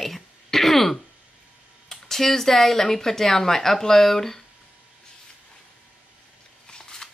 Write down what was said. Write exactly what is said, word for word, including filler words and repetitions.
Tuesday, let me put down my upload.